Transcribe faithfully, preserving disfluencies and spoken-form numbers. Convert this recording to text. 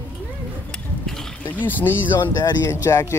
Did you sneeze on Daddy and Jack?